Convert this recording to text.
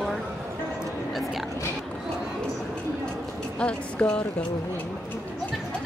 Let's go. Let's go to go.